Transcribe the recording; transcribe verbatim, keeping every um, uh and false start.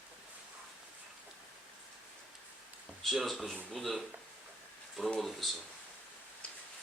Ще раз кажу, буде проводитися.